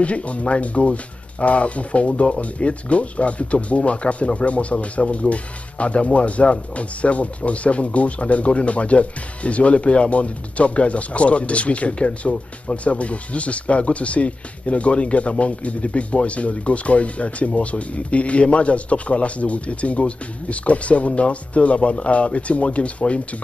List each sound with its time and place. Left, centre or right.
0.0 s speech: left